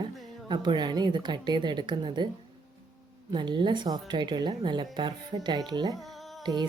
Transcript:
അപ്പോഴാണ് ഇത് കട്ട് ചെയ്തെടുക്കുന്നത്. നല്ല സോഫ്റ്റായിട്ടുള്ള നല്ല പെർഫെക്റ്റ് ആയിട്ടുള്ള.